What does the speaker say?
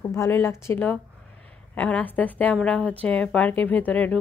খুব ভালোই লাগছিল। এখন আস্তে আস্তে আমরা হচ্ছে পার্কের ভেতরে।